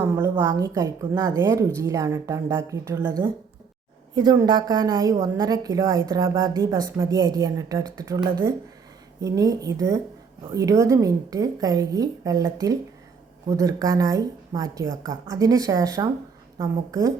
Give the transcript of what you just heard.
നമ്മൾ വാങ്ങി കഴിക്കുന്ന അതേ രുചിയിലാണ് കേട്ടോ ഉണ്ടാക്കിയിട്ടുള്ളത്. ഇതുണ്ടാക്കാനായി 1.5 കിലോ ഹൈദരാബാദി ബസ്മതി അരിയാണ് കേട്ടോ എടുത്തിട്ടുള്ളത്. ഇനി ഇത് 20 മിനിറ്റ് കഴുകി വെള്ളത്തിൽ കുതിർക്കാനായി മാറ്റി വെക്കാം. അതിന് ശേഷം നമുക്ക്